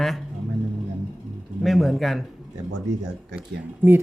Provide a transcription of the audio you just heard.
อ๋อไม่เหมือนกัน ไม่เหมือนกัน แต่ body กับใกล้เคียง มี